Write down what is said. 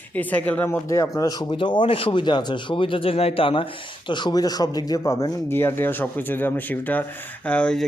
এই সাইকেলটার মধ্যে আপনারা সুবিধা, অনেক সুবিধা আছে, সুবিধা যে নাই তা না, তো সুবিধা সব দিক দিয়ে পাবেন। গিয়ার টিয়ার সব কিছু দিয়ে আপনি শিফটার, ওই যে।